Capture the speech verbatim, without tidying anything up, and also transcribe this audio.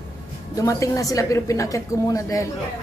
Dumating na sila pero pinakyat ko muna dahil.